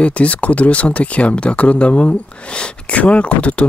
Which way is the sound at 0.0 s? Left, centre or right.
Left.